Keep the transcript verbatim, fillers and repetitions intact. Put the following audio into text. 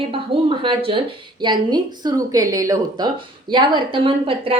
भाऊ महाजन यांनी सुरू केलेलं होतं. या वर्तमानपत्रा.